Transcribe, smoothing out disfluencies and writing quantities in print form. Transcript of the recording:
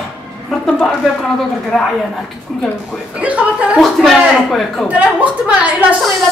Mar dambe albaabkan adoo gargaraacayaan arkin, gurigaaga ku ekow. Iga qaba telefoonka. Waqtigaagana ku ekow. Waqti ma ilaa shalay.